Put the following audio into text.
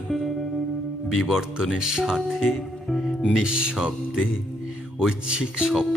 বিবর্তনের সাথে নিঃশব্দে ঐচ্ছিক।